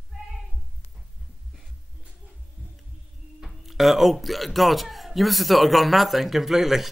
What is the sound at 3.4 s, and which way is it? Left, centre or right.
Speech, centre.